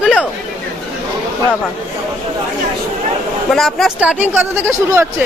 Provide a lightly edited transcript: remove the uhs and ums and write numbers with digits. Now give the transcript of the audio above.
এগুলো বাবা, মানে আপনার স্টার্টিং কত থেকে শুরু হচ্ছে?